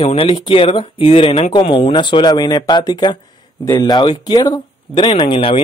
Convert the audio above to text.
Una a la izquierda y drenan como una sola vena hepática del lado izquierdo. Drenan en la vena